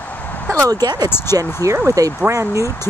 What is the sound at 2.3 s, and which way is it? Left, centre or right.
Speech, right.